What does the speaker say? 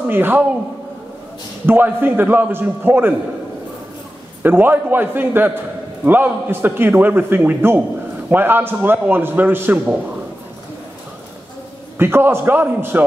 Me, how do I think that love is important? And why do I think that love is the key to everything we do? My answer to that one is very simple. Because God Himself